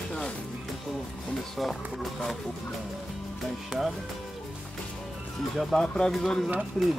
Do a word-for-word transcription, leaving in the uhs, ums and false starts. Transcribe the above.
A gente já começou a colocar um pouco da, da enxada e já dá para visualizar a trilha.